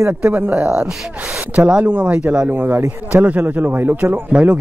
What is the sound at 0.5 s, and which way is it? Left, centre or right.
Speech, centre.